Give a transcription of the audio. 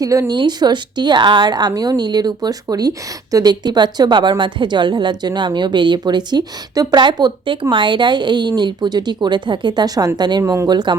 ছিল নীল ষষ্ঠী, আর আমিও নীলের উপোস করি। তো দেখতেই পাচ্ছ বাবার মাথায় জল ঢালার জন্য আমিও বেরিয়ে পড়েছি। তো প্রায় প্রত্যেক মায়েরাই এই নীল পুজোটি করে থাকে তার সন্তানের মঙ্গল।